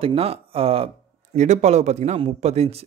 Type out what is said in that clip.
பார்த்திங்கன்னா இடுப்பளவு பார்த்திங்கன்னா 30 இன்ச்.